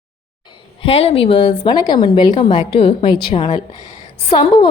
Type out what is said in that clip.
Hello viewers, வணக்கம் and welcome back to my channel. சம்பவம்.